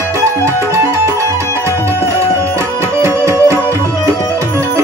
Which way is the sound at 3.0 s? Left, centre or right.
Right.